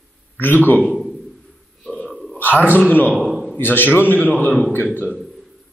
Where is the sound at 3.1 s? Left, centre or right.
Centre.